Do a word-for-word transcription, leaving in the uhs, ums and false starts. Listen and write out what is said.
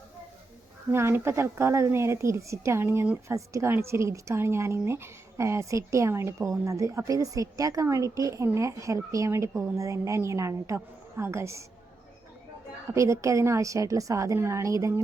ഞാനിപ്പോൾ തൽക്കാലം അത് നേരെ തിരിച്ചിട്ടാണ്, ഞാൻ ഫസ്റ്റ് കാണിച്ച രീതിക്കാണ് ഞാനിന്ന് സെറ്റ് ചെയ്യാൻ വേണ്ടി പോകുന്നത്. അപ്പോൾ ഇത് സെറ്റാക്കാൻ വേണ്ടിയിട്ട് എന്നെ ഹെൽപ്പ് ചെയ്യാൻ വേണ്ടി പോകുന്നത് എന്റെ അനിയനാണ് കേട്ടോ, ആകാശ്. അപ്പോൾ ഇതൊക്കെ അതിനാവശ്യമായിട്ടുള്ള സാധനങ്ങളാണ്. ഇതെങ്ങനെ.